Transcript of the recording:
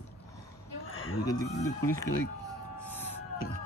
俺ができるのこれしかない。